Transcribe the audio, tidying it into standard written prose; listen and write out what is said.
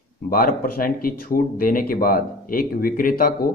12% की छूट देने के बाद एक विक्रेता को।